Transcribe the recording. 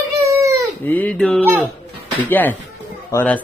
Video ठीक है। और।